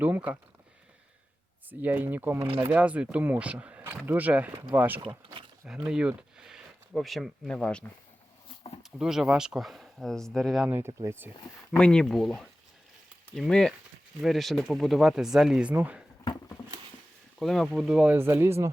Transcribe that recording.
Думка. Я її нікому не нав'язую, тому що дуже важко гниють. В общем, неважно. Дуже важко з дерев'яною теплицею. Мені було. І ми вирішили побудувати залізну. Коли ми побудували залізну,